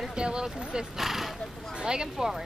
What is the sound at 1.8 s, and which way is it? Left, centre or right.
Speech, right.